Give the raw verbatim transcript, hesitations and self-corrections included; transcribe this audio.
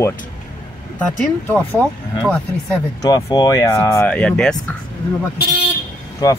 What? thirteen toa four, Uh-huh. toa three, seven. Toa four ya, ya desk. Zimebaki six. Toa.